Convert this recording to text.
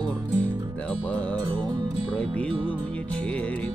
Топором пробил мне череп.